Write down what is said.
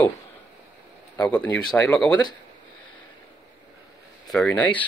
Oh, I've got the new Sidelocker with it. Very nice.